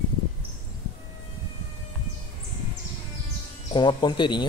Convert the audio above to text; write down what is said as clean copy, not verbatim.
Com a ponteirinha.